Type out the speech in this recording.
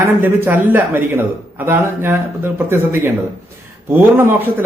ലഭിച്ചല്ല മരിക്കുന്നത്. അതാണ് ഞാൻ പ്രത്യേകം ശ്രദ്ധിക്കേണ്ടത്. പൂർണ്ണ മോക്ഷത്തിൽ.